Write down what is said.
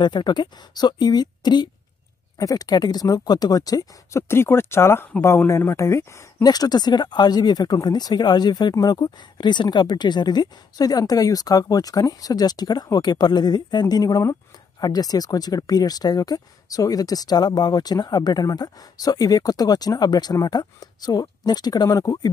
Effect. Okay, so ఇవి 3 effect categories మనకు కొత్తగా వచ్చాయి. సో 3 కూడా చాలా బాగున్నాయి అనమాట ఇవి. నెక్స్ట్ వచ్చేసి ఇక్కడ ఆర్జీబీ ఎఫెక్ట్ ఉంటుంది. సో ఇక్కడ ఆర్జీబీ ఎఫెక్ట్ మనకు రీసెంట్గా అప్డేట్ చేశారు ఇది. సో ఇది అంతగా యూస్ కాకపోవచ్చు కానీ సో జస్ట్ ఇక్కడ ఓకే పర్లేదు ఇది. అండ్ దీన్ని కూడా మనం అడ్జస్ట్ చేసుకోవచ్చు ఇక్కడ period style. Okay, so ఇది వచ్చేసి చాలా బాగా వచ్చిన అప్డేట్ అనమాట. సో ఇవే కొత్తగా వచ్చిన అప్డేట్స్ అనమాట. సో నెక్స్ట్ ఇక్కడ మనకు.